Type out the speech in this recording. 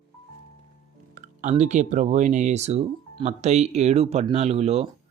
అందుకే ప్రభు అయిన యేసు మత్తయి 7:14లో.